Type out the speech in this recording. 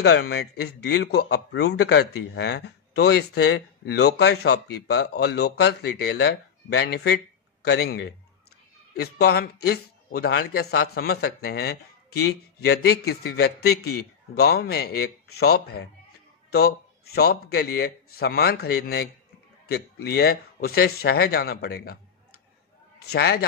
Government इस deal को approved करती है तो इससे लोकल शॉपकीपर और local retailer benefit करेंगे। इसको हम इस उदाहरण के साथ समझ सकते हैं कि यदि किसी व्यक्ति की गांव में एक शॉप है तो शॉप के लिए सामान खरीदने के लिए उसे शहर जाना पड़ेगा। शहर।